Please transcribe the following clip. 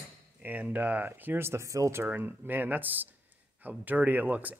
And here's the filter, and man, that's how dirty it looks.